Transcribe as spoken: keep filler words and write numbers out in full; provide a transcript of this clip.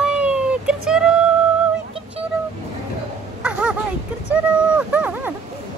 ఇక్కడ చూడు, ఇక్కడ చూడు, ఇక్కడ చూడు.